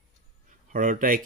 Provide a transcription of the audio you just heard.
হৰটা।